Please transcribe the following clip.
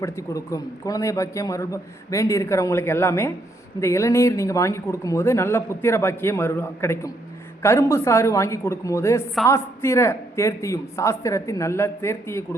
ஏற்படுத்தி கொடுக்கும். குழந்தை பாக்கியம் அருள் வேண்டி இருக்கிறவங்களுக்கு எல்லாமே இந்த இளநீர் நீங்கள் வாங்கி கொடுக்கும்போது நல்ல புத்திர பாக்கியம் அருள் கிடைக்கும். கரும்பு சாறு வாங்கி கொடுக்கும்போது சாஸ்திர தேர்த்தியும், சாஸ்திரத்தின் நல்ல தேர்த்தியை கொடுக்கும்.